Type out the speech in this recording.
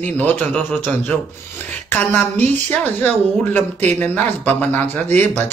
Ohatran'izao sy ohatran'izao. Ka na misy aza olona miteny anazy mba mananatra azy hoe mba.